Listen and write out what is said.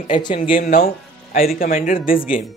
Action game now, I recommended this game.